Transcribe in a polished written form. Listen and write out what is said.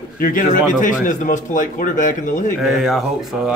You're getting a reputation as the most polite quarterback in the league. Hey, I hope so.